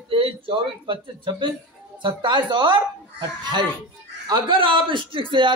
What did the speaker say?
23, 24, 25, 26, 27 और 28। अगर आप इस ट्रिक से याद।